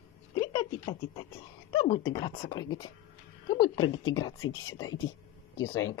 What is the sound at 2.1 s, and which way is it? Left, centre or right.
A woman's voice, centre.